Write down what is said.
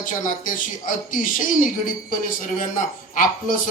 नात्याशी अतिशय निगडीतपणे सर्वांना आपलं.